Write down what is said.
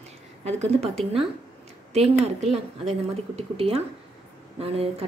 அதுக்கு வந்து பார்த்திங்கன்னா தேங்காய் இருக்குல்ல, அதை இந்த மாதிரி குட்டி குட்டியாக நான் கட்